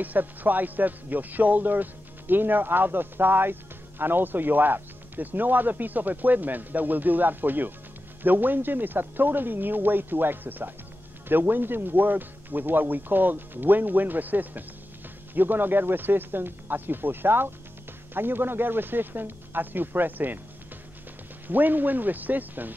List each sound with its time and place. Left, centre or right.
0.0 s speech: right
21.5 s speech: right